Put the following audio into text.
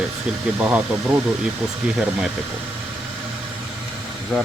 Скільки багато бруду і куски герметику.